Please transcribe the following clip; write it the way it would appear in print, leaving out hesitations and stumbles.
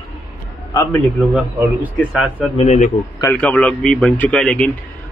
अब मैं निकलूँगा। और उसके साथ साथ मैंने देखो कल का व्लॉग भी बन चुका है, लेकिन।